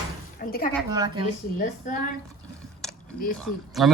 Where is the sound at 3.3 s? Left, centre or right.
Centre.